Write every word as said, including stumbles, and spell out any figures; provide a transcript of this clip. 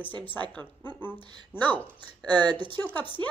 The same cycle. Mm-mm. No, uh, the Two of Cups, yeah.